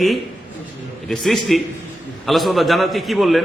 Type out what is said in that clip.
কি? এটা সৃষ্টি। আল্লাহ সুবহানাহু ওয়া তাআলা জান্নাতকে কি বললেন?